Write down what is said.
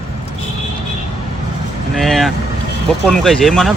અને બપોરનું કંઈ જમ્યા.